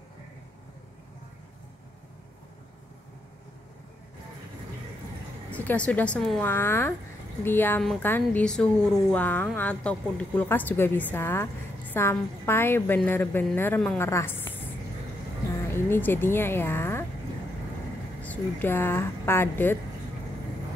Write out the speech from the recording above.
Jika sudah semua, diamkan di suhu ruang atau di kulkas juga bisa sampai benar-benar mengeras. Nah, ini jadinya ya, sudah padat.